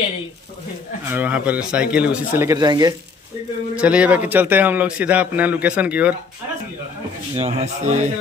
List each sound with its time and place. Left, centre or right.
1.1 s a man's voice: centre
3.7 s a man's voice: centre
7.3 s speech: right